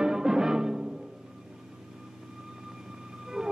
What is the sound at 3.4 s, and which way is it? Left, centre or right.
Music, centre.